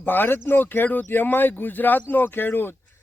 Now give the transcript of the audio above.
ભારતનો ખેડૂત, એમાંય ગુજરાતનો ખેડૂત.